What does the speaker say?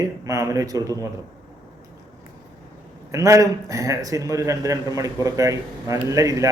മാമന് വെച്ച് കൊടുത്തു എന്ന് മാത്രം. എന്നാലും സിനിമ ഒരു 2-2.5 മണിക്കൂറൊക്കെ ആയി നല്ല രീതിയിൽ.